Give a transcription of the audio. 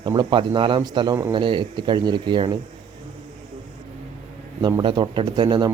നമ്മൾ 14-ാം സ്ഥലം അങ്ങനെ എത്തിക്കഴിഞ്ഞിരിക്കുകയാണ്. നമ്മുടെ തൊട്ടടുത്ത് തന്നെ.